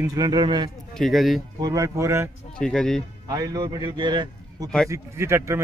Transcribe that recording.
3 cylinder में। ठीक है जी। 4x4 है। ठीक है जी। High low middle gear है, वो किसी ट्रैक्टर में।